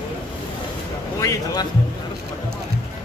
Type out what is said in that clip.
Oh iya jelas.